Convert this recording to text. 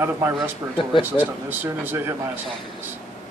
Out of my respiratory system as soon as it hit my esophagus.